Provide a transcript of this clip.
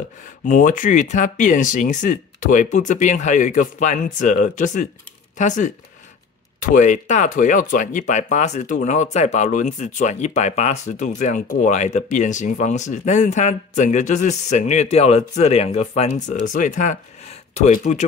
模具它变形是腿部这边还有一个翻折，就是它是大腿要转180度，然后再把轮子转180度这样过来的变形方式，但是它整个就是省略掉了这两个翻折，所以它腿部就。